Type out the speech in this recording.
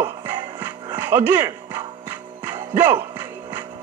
Again. Go.